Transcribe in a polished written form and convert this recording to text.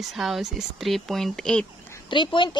This house is 3.8. 3.8.